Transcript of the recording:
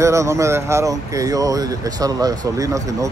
No me dejaron que yo echara la gasolina, sino